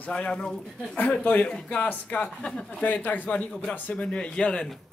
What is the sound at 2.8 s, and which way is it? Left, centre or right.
Speech, left.